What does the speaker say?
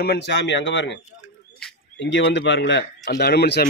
அனுமன் சாமி அங்க பாருங்க, இங்கே வந்து பாருங்களேன் அந்த அனுமன் சாமி.